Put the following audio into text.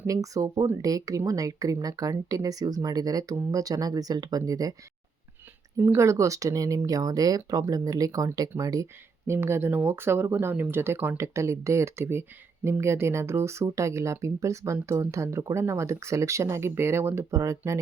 Soap, day cream, night ಕ್ರೀಮ್ನ continuous use ಮಾಡಿದ್ದಾರೆ. ತುಂಬ ಚೆನ್ನಾಗಿ ರಿಸಲ್ಟ್ ಬಂದಿದೆ. ನಿಮ್ಗಳಿಗೂ ಅಷ್ಟೇ, ನಿಮ್ಗೆ ಯಾವುದೇ ಪ್ರಾಬ್ಲಮ್ ಇರಲಿ ಕಾಂಟ್ಯಾಕ್ಟ್ ಮಾಡಿ. ನಿಮ್ಗೆ ಅದನ್ನು ಹೋಗ್ಸೋವರೆಗೂ ನಾವು ನಿಮ್ಮ ಜೊತೆ ಕಾಂಟ್ಯಾಕ್ಟಲ್ಲಿ ಇದ್ದೇ ಇರ್ತೀವಿ. ನಿಮಗೆ ಅದೇನಾದರೂ ಸೂಟ್ ಆಗಿಲ್ಲ, ಪಿಂಪಲ್ಸ್ ಬಂತು ಅಂತಂದರೂ ಕೂಡ ನಾವು ಅದಕ್ಕೆ ಸೆಲೆಕ್ಷನ್ ಆಗಿ ಬೇರೆ ಒಂದು ಪ್ರಾಡಕ್ಟ್ನ.